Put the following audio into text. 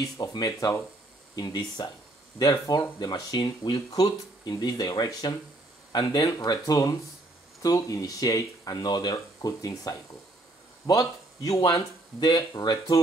Of metal in this side. Therefore, the machine will cut in this direction and then returns to initiate another cutting cycle. But you want the return.